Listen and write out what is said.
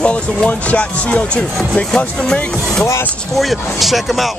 Well as the one-shot CO2. They custom make glasses for you. Check them out.